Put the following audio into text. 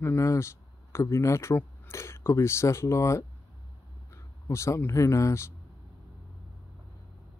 Who knows? Could be natural. Could be satellite or something. Who knows?